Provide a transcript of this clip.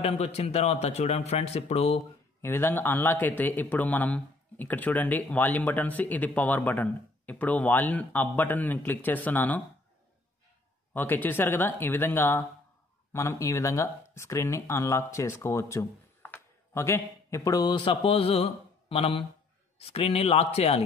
బటన్కి వచ్చిన తర్వాత చూడండి ఫ్రెండ్స్, ఇప్పుడు ఈ విధంగా అన్లాక్ అయితే ఇప్పుడు మనం ఇక్కడ చూడండి వాల్యూమ్ బటన్స్, ఇది పవర్ బటన్. ఇప్పుడు volume up button నేను క్లిక్ చేస్తున్నాను. ఓకే, చూసారు కదా, ఈ విధంగా మనం ఈ విధంగా స్క్రీన్ని అన్లాక్ చేసుకోవచ్చు. ఓకే, ఇప్పుడు సపోజ్ మనం స్క్రీన్ని లాక్ చేయాలి.